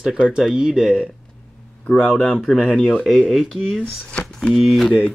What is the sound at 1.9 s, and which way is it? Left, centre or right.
Speech, centre.